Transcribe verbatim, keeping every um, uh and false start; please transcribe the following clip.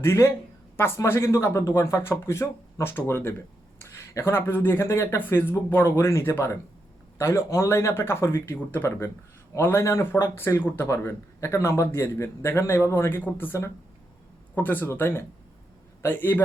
দিলে পাঁচ মাসে কিন্তু আপনার দোকানপাট সব কিছু নষ্ট করে দেবে। এখন আপনি যদি এখান থেকে একটা ফেসবুক বড় করে নিতে পারেন, তাহলে অনলাইনে আপনি কাপড় বিক্রি করতে পারবেন, অনলাইনে আপনি প্রোডাক্ট সেল করতে পারবেন। একটা নাম্বার দিয়ে দিবেন। দেখেন না, এভাবে অনেকে করতেছে না? করতেছে তো, তাই না? তাই এই।